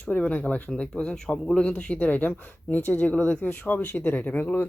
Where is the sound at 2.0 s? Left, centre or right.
Left.